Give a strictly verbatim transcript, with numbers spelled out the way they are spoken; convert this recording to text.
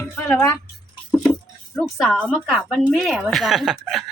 เพิ่นละว่า ลูกสาวเอามากราบวันแม่ว่าซั่น